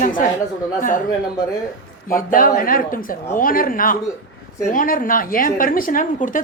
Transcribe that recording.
நான் என்ன சொல்றேன்னா, சர்வே நம்பரு எதா வேணா இருக்கட்டும் சார், ஓனர் நான் என் பர்மிஷன் கொடுத்தா.